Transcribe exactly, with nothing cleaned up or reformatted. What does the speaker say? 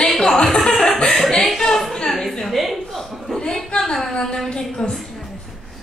レンコン。レンコン好きなんですよ。レンコン。レンコンなら何でも結構好きなんです。